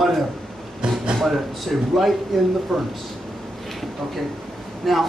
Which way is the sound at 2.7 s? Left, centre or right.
Centre.